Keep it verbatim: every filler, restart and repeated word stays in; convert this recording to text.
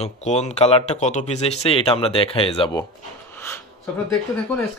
কোন কালারটা কত পিস এসছে এটা আমরা দেখাই যাব। আপনারা দেখতে থাকুন।